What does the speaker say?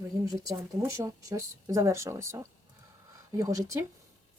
Своїм життям, тому що щось завершилося в його житті.